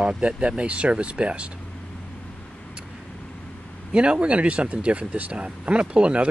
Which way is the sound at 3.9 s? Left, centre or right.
Right.